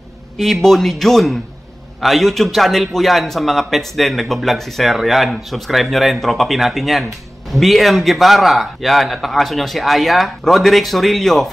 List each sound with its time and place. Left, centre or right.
0.4 s a man's voice: centre